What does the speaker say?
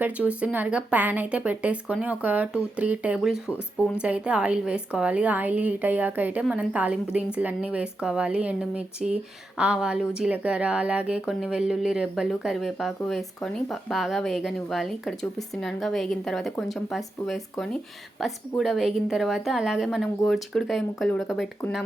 ఇక్కడ చూస్తున్నారుగా, ప్యాన్ అయితే పెట్టేసుకొని ఒక 2-3 టేబుల్ స్పూన్స్ అయితే ఆయిల్ వేసుకోవాలి. ఆయిల్ హీట్ అయ్యాక అయితే మనం తాలింపు దినుసులు అన్నీ వేసుకోవాలి. ఎండుమిర్చి, ఆవాలు, జీలకర్ర, అలాగే కొన్ని వెల్లుల్లి రెబ్బలు, కరివేపాకు వేసుకొని బాగా వేగనివ్వాలి. ఇక్కడ చూపిస్తున్నానుగా, వేగిన తర్వాత కొంచెం పసుపు వేసుకొని, పసుపు కూడా వేగిన తర్వాత అలాగే మనం గోరుచిక్కుడుకాయ ముక్కలు ఉడకబెట్టుకున్నాం.